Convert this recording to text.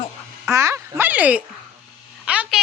Ha? Mali. Okay.